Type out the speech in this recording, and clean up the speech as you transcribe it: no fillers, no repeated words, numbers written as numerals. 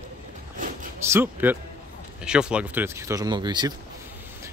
Супер! Еще флагов турецких тоже много висит.